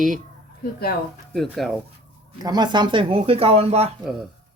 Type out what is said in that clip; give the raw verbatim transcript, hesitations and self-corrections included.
คือเก่า คือเก่า กลับมาซ้ำใส่หูคือเก่ามันบ่ เออ